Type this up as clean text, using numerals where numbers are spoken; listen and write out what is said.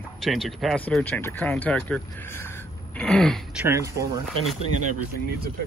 Change a capacitor, change a contactor, transformer, anything and everything needs a